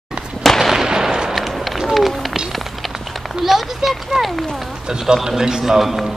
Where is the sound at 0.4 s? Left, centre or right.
Centre.